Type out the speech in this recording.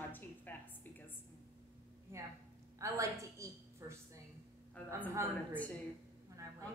My teeth fast because Yeah. I like to eat first thing. Oh, that's I'm hungry. important too. When I wake.